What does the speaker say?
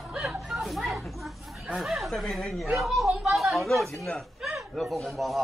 这边的你不用封红包的，好热情的，不要封红包哈。